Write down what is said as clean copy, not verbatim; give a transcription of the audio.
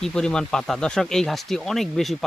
কি পরিমাণ পাতা। দর্শক, এই ঘাসটি অনেক বেশি।